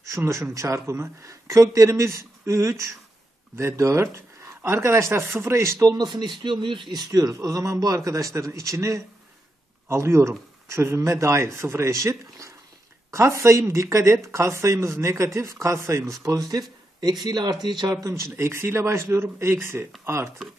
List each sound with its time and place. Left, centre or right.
0.1 s speech: right
5.9 s speech: right
7.1 s a man's voice: right
16.2 s a man's voice: right
17.0 s speech: right
18.0 s speech: right